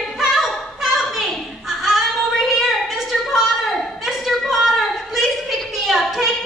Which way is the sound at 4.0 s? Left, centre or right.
Centre.